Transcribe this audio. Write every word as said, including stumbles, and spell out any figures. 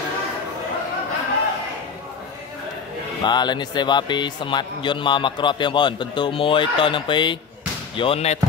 បាទឥឡូវនេះសេវាពីស្មាត់យន្តមកមកគ្រាប់ទៀតបងប្អូនពិន្ទុមួយទល់នឹងពីរយន្តនេះ។